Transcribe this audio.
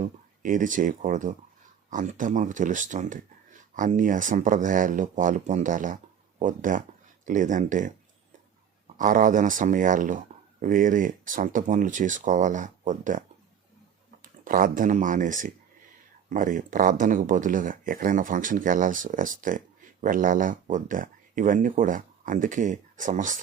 ఏది చేయకూడదు అంతా మనకు తెలుస్తుంది. అన్ని అసంప్రదాయాల్లో పాలు పొందాలా వద్దా, లేదంటే ఆరాధన సమయాల్లో వేరే సొంత పనులు చేసుకోవాలా వద్దా, ప్రార్థన మానేసి మరి ప్రార్థనకు బదులుగా ఎక్కడైనా ఫంక్షన్కి వెళ్ళాల్సి వస్తే వెళ్ళాలా వద్దా, ఇవన్నీ కూడా. అందుకే సమస్త.